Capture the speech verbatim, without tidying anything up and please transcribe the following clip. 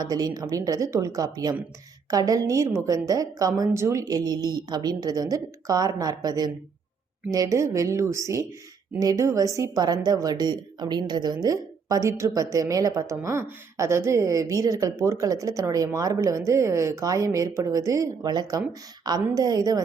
ஆதலின் அப்படின்றது தொல்காப்பியம். கடல் நீர் முகந்த கமஞ்சூல் எழிலி அப்படின்றது வந்து கார் நாற்பது. நெடு வெள்ளூசி நெடுவசி பரந்த வடு அப்படின்றது வந்து பதிற்று பத்து. மேலே பார்த்தோமா, அதாவது வீரர்கள் போர்க்களத்தில் தன்னுடைய மார்பில் வந்து காயம் ஏற்படுவது வழக்கம். அந்த இதை வந்து.